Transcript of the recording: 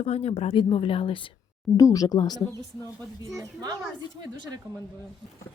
Брат відмовлялись. Дуже класно. На бабусиного подвір'я. Мама з дітьми дуже рекомендую.